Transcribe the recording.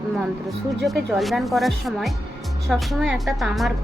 মন্ত্র। সূর্যকে জলদান করার সময় সবসময় একটা তামার